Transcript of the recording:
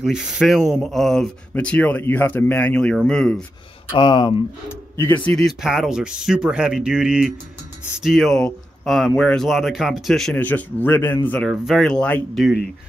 Film of material that you have to manually remove. You can see these paddles are super heavy duty steel, whereas a lot of the competition is just ribbons that are very light duty.